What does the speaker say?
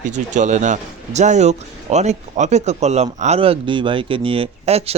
কিছুই চলে না। যাই হোক, অনেক অপেক্ষা করলাম, আরও এক দুই ভাইকে নিয়ে একসাথে।